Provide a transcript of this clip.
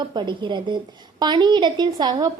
படுகிறது. பணியிடத்தில் சக.